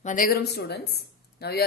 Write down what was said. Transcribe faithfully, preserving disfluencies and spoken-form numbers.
Vandegurum students, now you are.